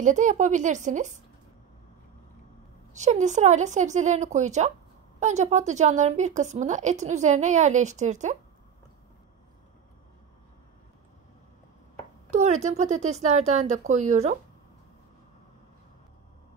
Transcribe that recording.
De yapabilirsiniz. Şimdi sırayla sebzelerini koyacağım. Önce patlıcanların bir kısmını etin üzerine yerleştirdim. Doğradığım patateslerden de koyuyorum.